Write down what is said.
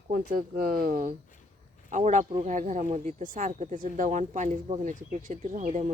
कोणचं आवड अप्रूप आहे घरामध्ये, तर सारखं त्याचं दवान पाणीच बघण्याच्यापेक्षा ती राहू द्या.